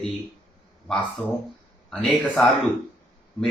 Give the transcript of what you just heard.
వాస్తవం. అనేక సార్లు.